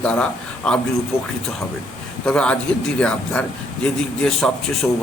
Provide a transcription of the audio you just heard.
দ্বারা আপনি উপকৃত হবেন। তবে আজকের দিনে আপনার যে দিক দিয়ে সবচেয়ে সৌভাগ্য।